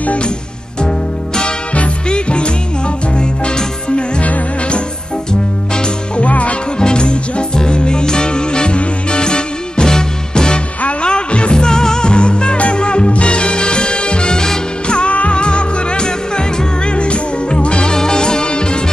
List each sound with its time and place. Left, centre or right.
0.7 s music: left
6.2 s music: left
6.8 s music: left
10.8 s music: left
11.1 s music: left
11.5 s music: left
12.1 s music: left
17.7 s music: left